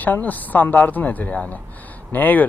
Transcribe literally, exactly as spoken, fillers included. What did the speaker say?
Başarının standardı nedir yani? Neye göre?